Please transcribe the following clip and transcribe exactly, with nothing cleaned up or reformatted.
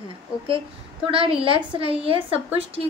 है। ओके, थोड़ा रिलैक्स रहिए, सब कुछ ठीक।